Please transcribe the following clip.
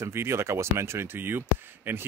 Video, like I was mentioning to you. And